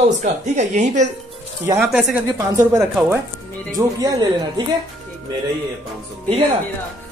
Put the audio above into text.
उसका, ठीक है। यहीं पे यहाँ पे ऐसे करके 500 रुपए रखा हुआ है, जो किया ले लेना, ठीक है। मेरा ही है 500, ठीक है ना।